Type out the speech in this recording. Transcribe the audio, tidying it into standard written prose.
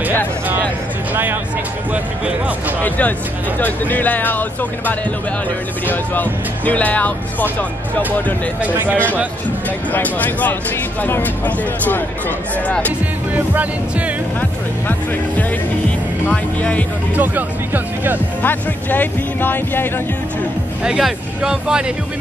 Yes. The layout seems to be working really well. So. It does. The new layout, I was talking about it a little bit earlier in the video as well. New layout, spot on. Job well done, Nick. Thank you very much. Thank you very much. Right, I'll see you tomorrow. I'll see you tomorrow. This is we've run into Patrick JP98 on YouTube. Talk up, speak up, speak up. Patrick JP98 on YouTube. There you go. Go and find it. He'll be